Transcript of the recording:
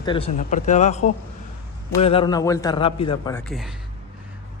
En la parte de abajo. Voy a dar una vuelta rápida para que